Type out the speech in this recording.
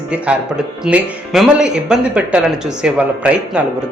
ఏర్పడుతుంది. మిమ్మల్ని ఇబ్బంది పెట్టాలని చూసే వాళ్ళ ప్రయత్నాలు.